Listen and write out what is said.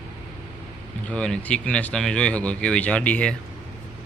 જો એની થિકનેસ તમે જોઈ શકો કેવી જાડી છે.